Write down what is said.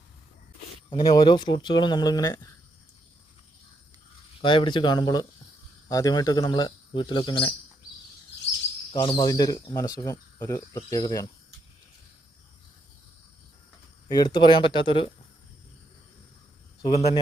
അങ്ങനെ ഓരോ ഫ്രൂട്ട്സുകളും നമ്മളിങ്ങനെ കായ പിടിച്ച് കാണുമ്പോൾ, ആദ്യമായിട്ടൊക്കെ നമ്മളെ വീട്ടിലൊക്കെ ഇങ്ങനെ കാണുമ്പോൾ അതിന്റെ ഒരു മനസ്സുഖം ഒരു പ്രത്യേകതയാണ്. എടുത്തു പറയാൻ പറ്റാത്തൊരു സുഖം തന്നെ.